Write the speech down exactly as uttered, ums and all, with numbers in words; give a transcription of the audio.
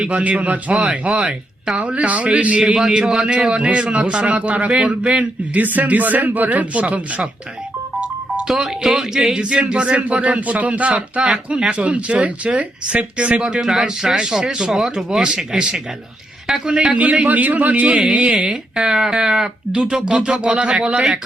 নির্বাচন হয়, তাহলে সেই নির্বাচনের ঘোষণা তারা করবেন ডিসেম্বরের প্রথম সপ্তাহে। তো এই যে ডিসেম্বরের প্রথম সপ্তাহ এখন চলছে, সেপ্টেম্বর প্রায় শেষ, অক্টোবর এসে গেল। এখন এই নির্বাচন নিয়ে দুটো কথা বলার।